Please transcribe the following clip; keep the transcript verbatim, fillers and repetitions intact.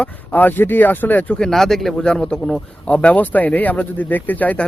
আহ, সেটি আসলে চোখে না দেখলে বোঝার মতো কোনো আহ, ব্যবস্থাই নেই। আমরা যদি দেখতে চাই তাহলে।